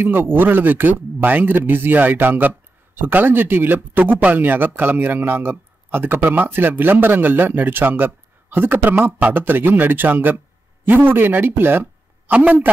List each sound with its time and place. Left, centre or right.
0.0 s a man's voice: right
12.3 s a man's voice: right